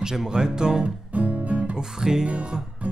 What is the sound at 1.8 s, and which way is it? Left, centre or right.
Speech, centre.